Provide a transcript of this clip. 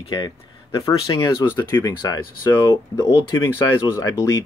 The first thing was the tubing size. So the old tubing size was, I believe,